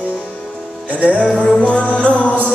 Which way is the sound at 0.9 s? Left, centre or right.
Right.